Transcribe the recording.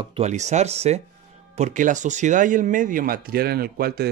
Actualizarse porque la sociedad y el medio material en el cual te